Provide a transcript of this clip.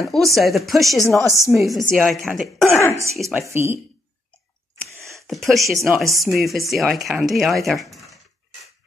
And also, the push is not as smooth as the EyeCandy. Excuse my feet. The push is not as smooth as the EyeCandy either.